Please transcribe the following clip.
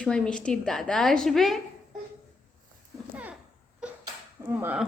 সময় মিষ্টির দাদা আসবে। মা।